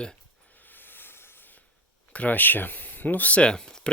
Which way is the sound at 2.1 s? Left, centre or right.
Left.